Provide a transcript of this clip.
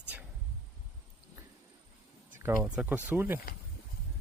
Цікаво, це косулі?